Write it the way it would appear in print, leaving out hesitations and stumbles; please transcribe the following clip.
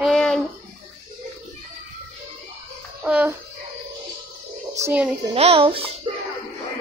And don't see anything else.